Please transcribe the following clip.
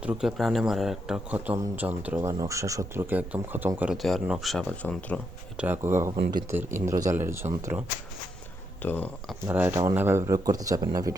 শত্রুকে প্রাণে মারার একটা খতম যন্ত্র বা নকশা, শত্রুকে একদম খতম করে দেওয়ার নকশা বা যন্ত্র। এটা গোগা পণ্ডিতদের ইন্দ্রজালের যন্ত্র। তো আপনারা এটা অন্যায়ভাবে প্রয়োগ করতে যাবেন না।